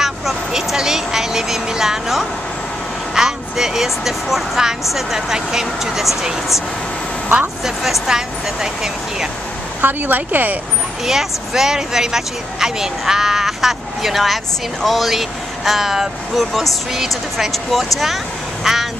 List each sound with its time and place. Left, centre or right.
0.0 s vehicle: centre
3.2 s speech: centre
7.6 s speech: centre
9.8 s speech: right
11.1 s speech: centre